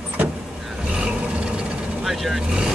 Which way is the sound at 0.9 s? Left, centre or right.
Centre.